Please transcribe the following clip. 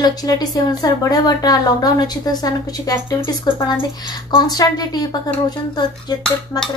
ଲଚିଲାଟି ସେ ଅନୁସାରେ ବଢ଼ିଆ, ବଟ୍ ଲକଡାଉନ୍ ଅଛି ତ ସେମାନେ କିଛି ଆକ୍ଟିଭିଟିସ୍ କରିପାରୁନାହାନ୍ତି, କନଷ୍ଟାଣ୍ଟଲି ଟିଭି ପାଖରେ ରହୁଛନ୍ତି। ତ ଯେତେ ମାତ୍ରା।